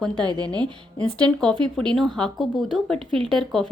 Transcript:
ಹಾಕ್ಕೊತಾ ಇದ್ದೇನೆ. Instant coffee ಪುಡಿನೂ ಹಾಕೋಬೋದು, but filter coffee.